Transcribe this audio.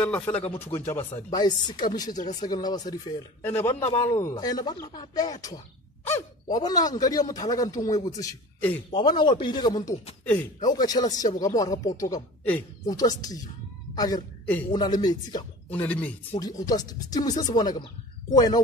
Fela ka mo thokong tša basadi. Ba e sekamišetša ka sekeng la basadi fela. Ene banna ba lla. Ene banna ba bethwa. Wa bona nka dia mothala ka ntho nngwe e botseše. Ee. Wa bona o apeile ka mo ntong. Ee. Ge o ka tšhela sešebo ka mo gara poto ka mo. Ee. Go tswa steam. A kere o na le metsi ka mo. O na le metsi. Go tswa steam se se bona ke ma. Ke wena.